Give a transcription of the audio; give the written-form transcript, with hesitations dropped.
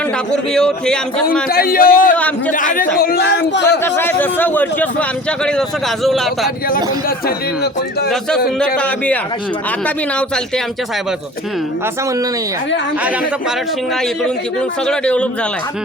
ठाकूर बी येऊ, ते आमचेच माणसं, कोणी बी येऊ, आमचेच माणसं. पण कसं आहे, जसं वर्चस्व आमच्याकडे जसं गाजवलं आता, जसं सुंदरता अभियान आता बी नाव चालते आमच्या साहेबाचं, असं म्हणणं नाही आहे. आज आमचं पारडसिंगा इकडून तिकडून सगळं डेव्हलप झालंय.